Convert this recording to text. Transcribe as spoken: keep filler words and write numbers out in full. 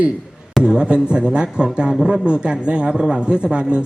ถือว่าเป็นสัญลักษณ์ของการร่วมมือกันนะครับ ระหว่างเทศบาลเมือง